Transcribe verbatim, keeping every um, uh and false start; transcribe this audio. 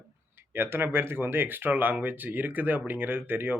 எத்தனை பேர்த்துக்கு வந்து எக்ஸ்ட்ரா லாங்குவேஜ் இருக்குது அப்படிங்கிறது தெரியும்.